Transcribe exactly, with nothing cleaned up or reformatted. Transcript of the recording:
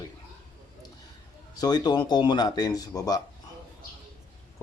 So ito ang common natin sa baba.